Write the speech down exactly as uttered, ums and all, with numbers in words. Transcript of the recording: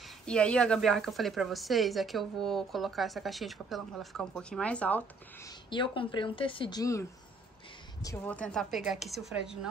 E aí a gambiarra que eu falei pra vocês é que eu vou colocar essa caixinha de papelão pra ela ficar um pouquinho mais alta. E eu comprei um tecidinho que eu vou tentar pegar aqui se o Fred não.